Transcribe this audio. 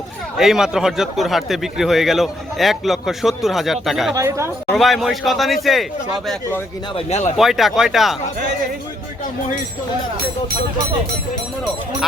এই মাত্র হযরতপুর হাটে বিক্রি হয়ে গেল 1,70,000 টাকায়। বড় ভাই, মহিষ কত নিছে? সব এক লগে কিনা ভাই, মেলা। কয়টা কয়টা?